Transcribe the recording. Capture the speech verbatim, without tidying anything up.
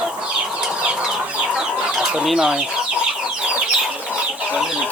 ตัวนี้หน่อย